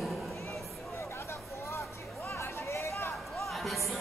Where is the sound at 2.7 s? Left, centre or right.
Left.